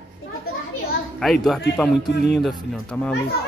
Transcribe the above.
Aí, duas pipas muito lindas, filhão. Tá maluco.